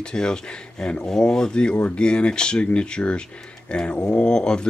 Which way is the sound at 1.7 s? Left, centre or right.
Left.